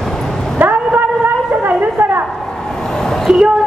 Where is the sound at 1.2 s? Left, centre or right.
Right.